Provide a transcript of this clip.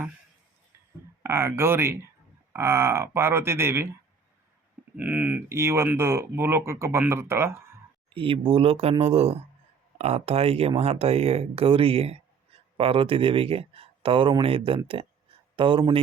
ಗೌರಿ, ಪಾರ್ವತಿ ದೇವಿ ಈ ಒಂದು ಭೂಲೋಕಕ್ಕೆ ಬಂದಿರ್ತಾಳೆ. ಈ ಭೂಲೋಕ ಅನ್ನೋದು ಆ ತಾಯಿಗೆ, ಮಹಾತಾಯಿಗೆ, ಗೌರಿಗೆ, ಪಾರ್ವತಿ ದೇವಿಗೆ ತವರು ಮನೆ ಇದ್ದಂತೆ. ತವರು ಮನೆ.